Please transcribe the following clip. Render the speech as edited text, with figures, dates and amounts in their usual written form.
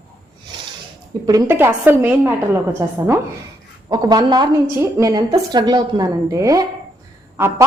ఇప్పుడు ఇంతకీ అస్సలు మెయిన్ మ్యాటర్లోకి వచ్చేస్తాను. ఒక 1 అవర్ నుంచి నేను ఎంత స్ట్రగుల్ అవుతున్నానంటే ఆ.